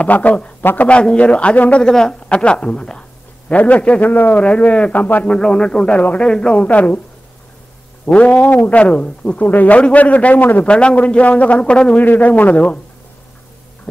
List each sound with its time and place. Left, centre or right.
0.0 s a man's voice: left
5.3 s a man's voice: centre
8.0 s speech: centre
10.7 s speech: centre
12.0 s speech: left